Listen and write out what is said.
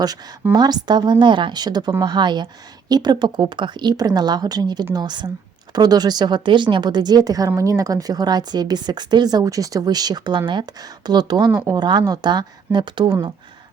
Марс та Венера, що допомагає і при покупках, і при налагодженні відносин. Впродовж усього тижня буде діяти гармонійна конфігурація бісекстиль за участю вищих планет Плутону, Урану та Нептуну.